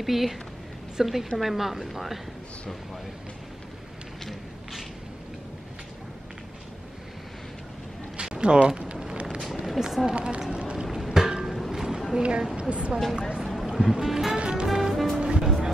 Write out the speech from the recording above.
Maybe something for my mom-in-law. So quiet. Hello. It's so hot. The hair is sweating.